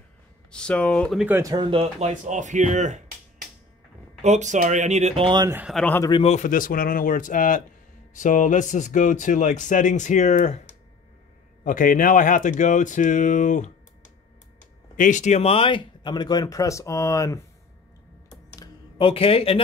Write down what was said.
So let me go ahead and turn the lights off here. Oh, sorry, I need it on. I don't have the remote for this one. I don't know where it's at. So let's just go to like settings here. Okay, now I have to go to HDMI. I'm gonna go ahead and press on OK. And